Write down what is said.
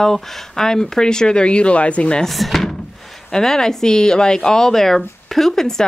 I'm pretty sure they're utilizing this. And then I see like all their poop and stuff.